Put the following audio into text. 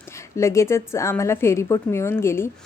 लगेचच आम्हाला फेरीबोट मिळून गेली.